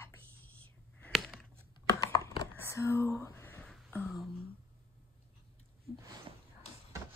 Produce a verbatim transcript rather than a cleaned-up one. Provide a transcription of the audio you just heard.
Happy. Okay, so, um,